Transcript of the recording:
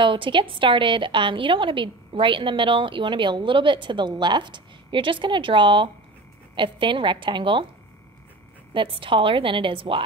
So to get started, you don't want to be right in the middle. You want to be a little bit to the left. You're just going to draw a thin rectangle that's taller than it is wide.